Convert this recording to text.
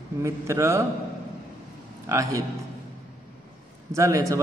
मित्र आहेत. झालं याचं.